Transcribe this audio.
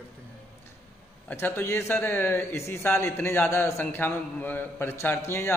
करते हैं। अच्छा, तो ये सर इसी साल इतने ज़्यादा संख्या में परीक्षार्थी हैं या?